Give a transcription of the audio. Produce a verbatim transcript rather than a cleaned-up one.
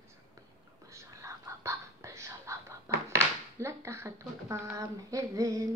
בשלב הבא, בשלב הבא, לקחת עוד פעם אבן.